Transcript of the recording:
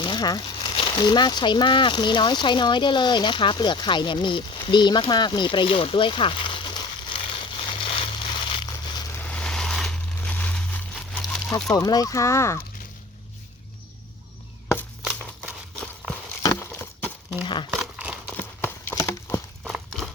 นะคะ มีมากใช้มาก มีน้อยใช้น้อยได้เลยนะคะ เปลือกไข่เนี่ยมีดีมากๆ มีประโยชน์ด้วยค่ะ ผสมเลยค่ะ นี่ค่ะ